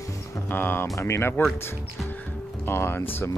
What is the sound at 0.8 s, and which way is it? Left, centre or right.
Speech, left.